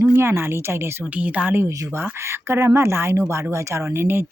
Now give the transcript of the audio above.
နူးညံ့တာလေးကြိုက်တယ်ဆိုဒီအသားလေးကိုယူပါ။ကရမတ်လိုင်းတို့ဘာတို့ကကြတော့နည်းနည်း